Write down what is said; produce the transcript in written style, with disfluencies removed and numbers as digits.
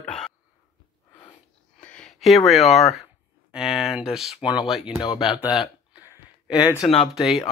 Here we are, and just want to let you know about that. It's an update.